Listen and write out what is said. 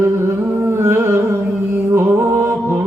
ย โอ้